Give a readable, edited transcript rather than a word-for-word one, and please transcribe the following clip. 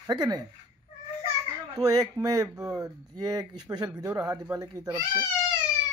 है कि नहीं? तो एक मैं ये एक स्पेशल वीडियो रहा दीपावली की तरफ से।